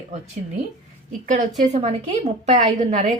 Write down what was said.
వచ్చింది. ఇక్కడ వచ్చేసి మనకి 35.5.